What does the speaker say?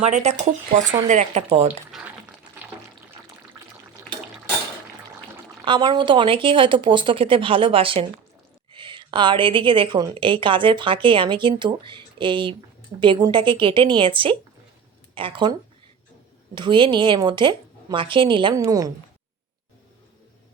আমার এটা খুব পছন্দের একটা পদ। আমার মতো অনেকেই হয়তো পোস্ত খেতে ভালোবাসেন। আর এদিকে দেখুন, এই কাজের ফাঁকেই আমি কিন্তু এই বেগুনটাকে কেটে নিয়েছি। এখন ধুয়ে নিয়ে এর মধ্যে মাখিয়ে নিলাম নুন।